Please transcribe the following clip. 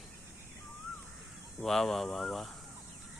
वा वा वा वा.